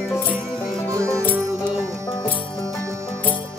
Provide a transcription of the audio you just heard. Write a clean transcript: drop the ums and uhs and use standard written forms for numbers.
See me well,